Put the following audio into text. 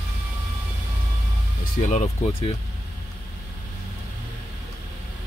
I see a lot of coats here.